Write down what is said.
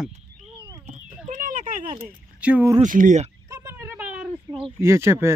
कुणाला काय झाले? चिव रुसली या. का पण रे बाळा रुसलो? याच्या.